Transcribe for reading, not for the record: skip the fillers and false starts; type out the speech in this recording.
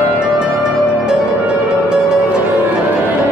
(no speech)